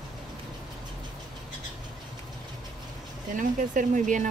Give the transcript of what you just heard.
Tenemos que hacer muy bien la